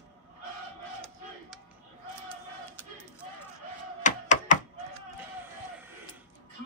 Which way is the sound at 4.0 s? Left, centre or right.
Centre.